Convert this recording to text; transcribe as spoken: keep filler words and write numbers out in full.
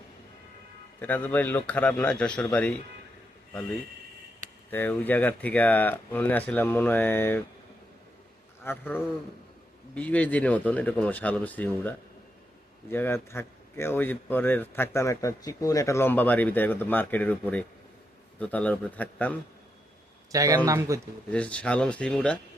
তো রাজবাড়ির লোক খারাপ না, যশোর বাড়ি ভালোই। তাই ওই জায়গার থেকে মনে আসছিলাম মনে হয় আঠারো বিশ বাইশ দিনের মতন এরকম শালম শ্রীমুড়া ওই জায়গায় থাকতে। ওই যে পরে থাকতাম একটা চিকন একটা লম্বা বাড়ির ভিতরে, একদম মার্কেটের উপরে দোতলার উপরে থাকতাম। জায়গার নাম কইতে? যে শালম শ্রীমুড়া।